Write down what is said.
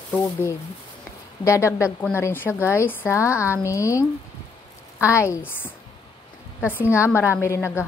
Tubig. Dadagdag ko na rin siya guys sa aming ice. Kasi nga marami rin.